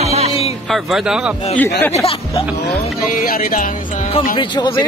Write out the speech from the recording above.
Harvard ako. Oo, kay Aridang sa Cambridge ako ba?